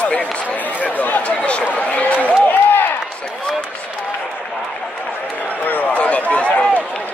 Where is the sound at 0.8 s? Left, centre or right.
Left.